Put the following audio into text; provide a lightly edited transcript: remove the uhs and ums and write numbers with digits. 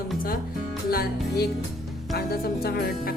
चमचा एक अर्धा चमचा हळद.